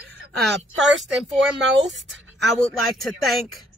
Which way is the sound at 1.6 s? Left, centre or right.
Right.